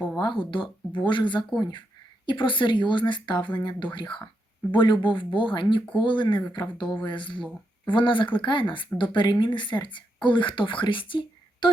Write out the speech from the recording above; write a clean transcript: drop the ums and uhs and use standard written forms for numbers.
Повагу до Божих законів і про серйозне ставлення до гріха. Бо любов Бога ніколи не виправдовує зло. Вона закликає нас до переміни серця. Коли хто в Христі,